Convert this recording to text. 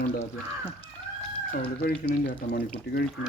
അവള് കഴിക്കണില്ല കേട്ടോ, മണിക്കുട്ടി കഴിക്കണില്ല.